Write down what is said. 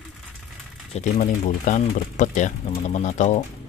Jadi menimbulkan berbet ya teman-teman, atau